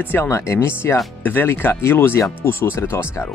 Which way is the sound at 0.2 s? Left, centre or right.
Left.